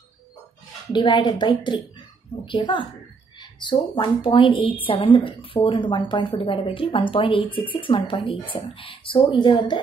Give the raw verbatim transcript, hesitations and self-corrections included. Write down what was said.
divided by three ஓகேவா? So one point eight seven வரும். Four into one point four divide by three, one point eight six six, one point eight seven. So இதை வந்து.